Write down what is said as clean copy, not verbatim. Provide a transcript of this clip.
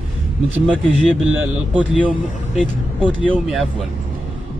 من تما كيجيب القوت اليوم، القوت اليومي عفوا.